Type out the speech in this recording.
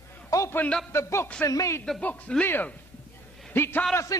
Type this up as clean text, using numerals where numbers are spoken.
Opened up the books and made the books live. He taught us in